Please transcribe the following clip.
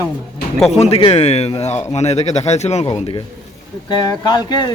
কখন থেকে মানে এদেরকে দেখা যাচ্ছিল না কখন থেকে? কালকে।